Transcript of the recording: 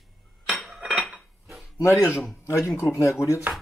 Нарежем один крупный огурец.